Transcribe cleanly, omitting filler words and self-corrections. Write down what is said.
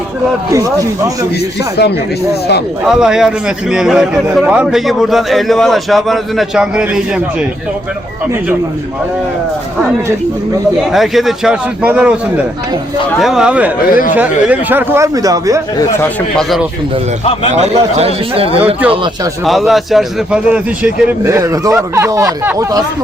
İstihdam yok, istihdam. Allah yardım etsin diyelim herkese. Var mı peki buradan Eldivan'a, Şabanözü'ne, Çankırı'ya diyeceğim bir şey? Herkese çarşı pazar olsun de. Değil mi abi? Öyle bir şarkı var mıydı abi ya? Evet, çarşın pazar olsun derler. Allah çarşını işler derler, yok yok. Allah çarşını Allah çarşını pazar etsin şekerim diye. Evet doğru, bir de o var ya. O da aslında.